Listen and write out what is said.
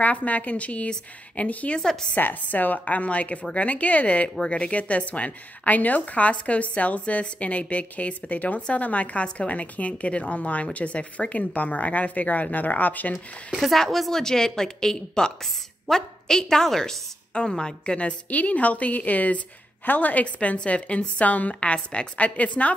Kraft mac and cheese, and he is obsessed. So I'm like, if we're gonna get it, we're gonna get this one. I know Costco sells this in a big case, but they don't sell it at my Costco, and I can't get it online, which is a freaking bummer. I gotta figure out another option because that was legit like $8. What? $8. Oh my goodness. Eating healthy is hella expensive in some aspects. It's not